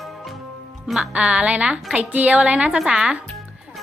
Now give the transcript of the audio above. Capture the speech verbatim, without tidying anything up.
มาอ่าอะไรนะ ไข่เจียวอะไรนะจ๊ะจ๋า